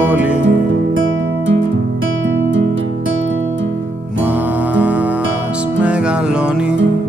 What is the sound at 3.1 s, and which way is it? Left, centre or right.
Music, right.